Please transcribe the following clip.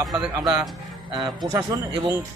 আপনাদের আমরা প্রশাসন এবং